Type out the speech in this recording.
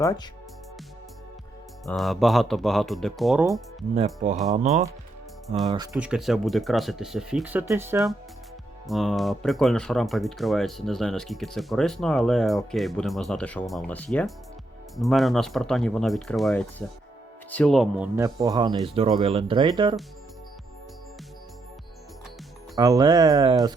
Багато-багато декору, непогано. Штучка ця буде краситися, фікситися. Прикольно, що рампа відкривається, не знаю, наскільки це корисно, але окей, будемо знати, що вона в нас є. У мене на Спартані вона відкривається. В цілому непоганий здоровий лендрейдер. Але,